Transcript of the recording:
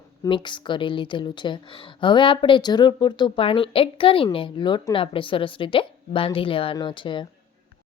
Mix કરી લીધેલું છે. હવે આપણે જરૂર પૂરતું પાણી એડ કરીને લોટને આપણે સરસ રીતે બાંધી લેવાનો છે.